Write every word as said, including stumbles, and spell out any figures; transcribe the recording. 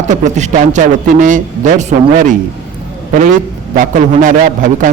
प्रतिष्ठानच्या वतीने दर सोमवारी परळीत दाखल होणाऱ्या भाविकां.